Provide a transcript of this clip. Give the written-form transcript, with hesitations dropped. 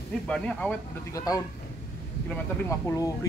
Ini bannya awet udah 3 tahun. Kilometer 50.000.